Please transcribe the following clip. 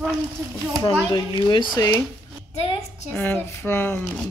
From the USA. From